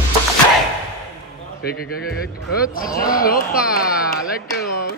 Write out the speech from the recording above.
Kijk, kijk, kijk, kijk. Huts. Hoppa, lekker hoor.